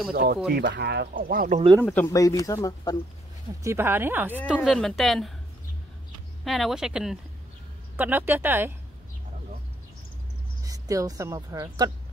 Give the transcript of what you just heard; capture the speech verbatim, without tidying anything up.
អូជីប្រហើអូវ៉ាវដុះលឿនណាស់មកទំ baby សិនមកប៉ិន ជីប្រហើនេះស្ទុះលឿនមែនតើ Man, I wish I can គាត់នៅផ្ទះទៅ I don't know. Steal some of her គាត់។